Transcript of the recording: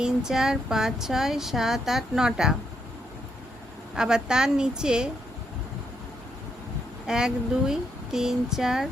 3, 4, 5, 6, 7, 8, 9টা। আবার তার নিচে 1, 2, 3, 4।